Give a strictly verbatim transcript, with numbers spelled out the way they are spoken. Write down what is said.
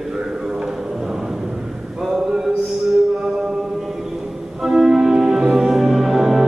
Pan z wami.